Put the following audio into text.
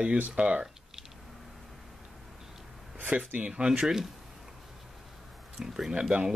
Values are 1500. Bring that down a